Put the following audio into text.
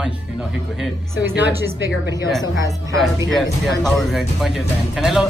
Punch, you know, he could hit. So he's not just bigger, but he also has power behind his punches. He has power behind his punches. And Canelo.